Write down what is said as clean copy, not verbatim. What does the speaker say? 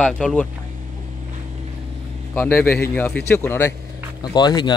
Cho luôn. Còn đây về hình phía trước của nó đây, nó có hình.